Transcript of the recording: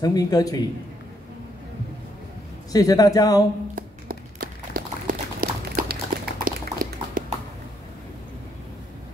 成名歌曲，谢谢大家哦。